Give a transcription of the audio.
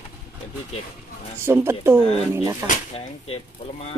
เป็นที่เก็บนะ ซุ้มประตูนี่นะคะ แข็งเก็บผลไม้